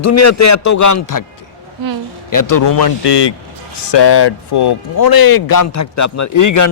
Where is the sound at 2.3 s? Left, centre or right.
Left.